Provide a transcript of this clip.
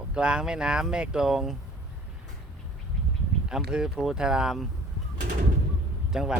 กลางแม่น้ำแม่กลอง อำเภอโพธาราม จังหวัด